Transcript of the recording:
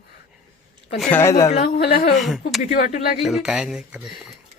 पण ते काय झालं? म्हटलं, मला खूप भीती वाटू लागली. चल, काय नाही करत.